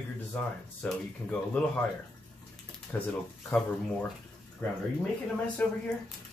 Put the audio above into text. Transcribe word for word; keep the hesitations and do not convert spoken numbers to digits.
Bigger design, so you can go a little higher because it'll cover more ground. Are you making a mess over here?